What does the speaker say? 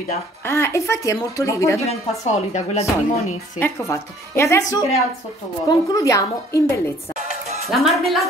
Ah, infatti è molto liquida. Ma poi diventa solida quella di limoni, sì. Ecco fatto. E adesso si crea il sottovuoto. Concludiamo in bellezza. La marmellata.